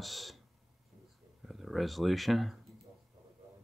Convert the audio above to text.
The resolution.